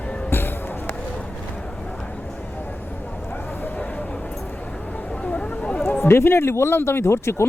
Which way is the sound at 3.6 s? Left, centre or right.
Left.